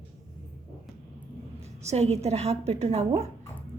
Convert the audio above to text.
So ಈಗ ಈ ಥರ ಹಾಕಿಬಿಟ್ಟು ನಾವು.